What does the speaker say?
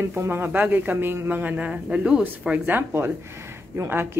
Pong mga bagay kaming mga na lose. For example, yung aking